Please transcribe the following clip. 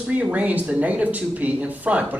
Rearrange the negative 2p in front, but